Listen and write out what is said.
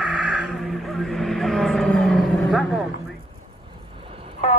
That was the